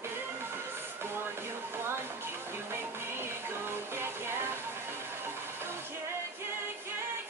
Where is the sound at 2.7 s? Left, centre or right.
Right.